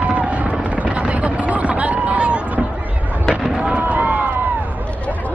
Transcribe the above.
야, 근데 이건 눈으로 담아야겠다.